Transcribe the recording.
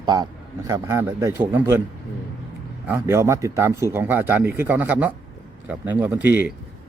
ปากนะครับห้าได้โชคน้ำเพลิน เอาเดี๋ยวมาติดตามสูตรของพระอาจารย์อีกคือเก่านะครับเนาะ ครับในงวดวันที่